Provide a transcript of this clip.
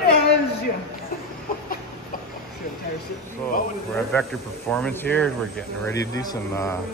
So we're at Vector Performance here. We're getting ready to do some